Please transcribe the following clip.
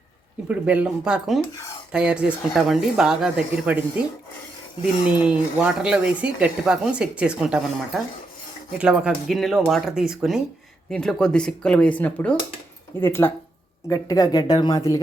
ఇప్పుడు బెల్లం పాకం తయారు చేసుకుంటామండి. బాగా దగ్గర పడింది. దీన్ని వాటర్లో వేసి గట్టి పాకం సెట్ చేసుకుంటామన్నమాట. ఇట్లా ఒక గిన్నెలో వాటర్ తీసుకుని దీంట్లో కొద్ది సిక్కలు వేసినప్పుడు ఇది ఇట్లా గట్టిగా గడ్డ మాదిరిగా.